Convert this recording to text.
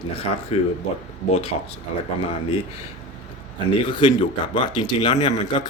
นะครับ คือโบท็อกซ์อะไรประมาณนี้ อันนี้ก็ขึ้นอยู่กับว่าจริง ๆ แล้วเนี่ยมันก็